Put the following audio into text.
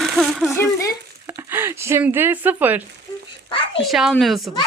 Şimdi Şimdi sıfır. Bir şey almıyorsunuz.